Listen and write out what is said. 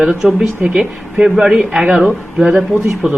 2024 থেকে ফেব্রুয়ারি 11, 2025 পর্যন্ত।